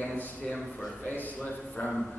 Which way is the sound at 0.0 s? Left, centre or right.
Left.